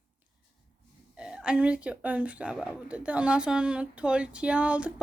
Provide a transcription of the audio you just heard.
Annem dedi ki ölmüş galiba bu dedi. Ondan sonra tortilla aldık.